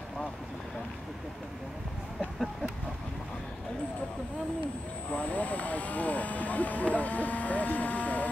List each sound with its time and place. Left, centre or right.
5.1 s speech: left